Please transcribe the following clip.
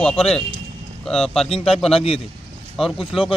वहाँ पर parking type बना दिए थे और कुछ लोग।